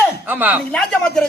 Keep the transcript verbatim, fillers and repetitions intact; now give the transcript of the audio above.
ஆமா. இன்னைக்கு நாச்ச மாத்திரை.